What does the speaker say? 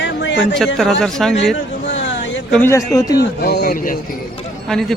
75,000 सांगलेत, कमी जास्त होतील ना? आणि ते.